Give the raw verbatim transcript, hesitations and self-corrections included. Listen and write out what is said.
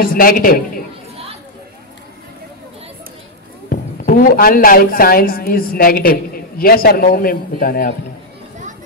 Is negative. Two unlike signs is negative. Yes or no में बताना है आपने।